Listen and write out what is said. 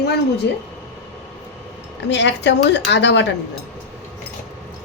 পরিমাণ বুঝে আমি 1 চামচ আদা বাটা নিলাম।